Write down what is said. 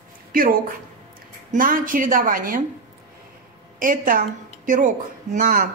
Пирог на чередование. Это пирог на